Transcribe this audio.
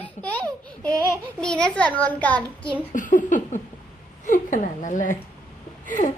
เอ๊ะเอ๊ะดีนะสวดมนต์ก่อนกิน ขนาดนั้นเลย